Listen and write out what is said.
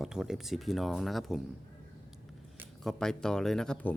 อโทษ FC พี่น้องนะครับผม ก็ไปต่อเลยนะครับผม